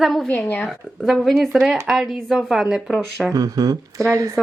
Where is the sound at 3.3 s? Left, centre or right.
Right.